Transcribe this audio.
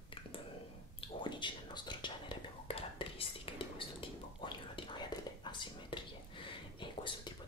Unici nel nostro genere, abbiamo caratteristiche di questo tipo, ognuno di noi ha delle asimmetrie e questo tipo